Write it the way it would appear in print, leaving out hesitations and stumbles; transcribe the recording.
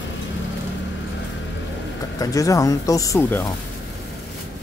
感觉这好像都素的哦。